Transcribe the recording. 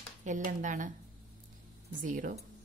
L എന്താണ്? 0.